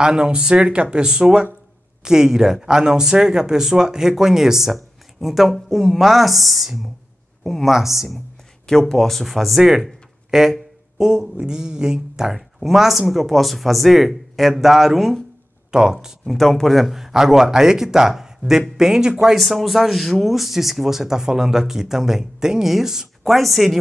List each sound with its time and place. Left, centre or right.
0.0 s speech: centre
8.6 s speech: centre
16.3 s speech: centre